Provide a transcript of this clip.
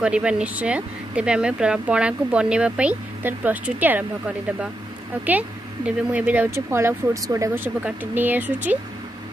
କରିବା ନିଶ୍ଚୟ। ତେବେ ଆମେ ପଣାକୁ ବନେଇବା ପାଇଁ ତାର ପ୍ରସ୍ତୁତି ଆରମ୍ଭ କରିଦେବା। ଓକେ, ତେବେ ମୁଁ ଏବେ ଯାଉଛି ଫଳ ଫ୍ରୁଟ୍ସ ଗୁଡ଼ାକ ସବୁ କାଟି ନେଇ ଆସୁଛି।